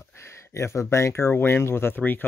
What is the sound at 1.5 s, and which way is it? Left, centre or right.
Speech, left.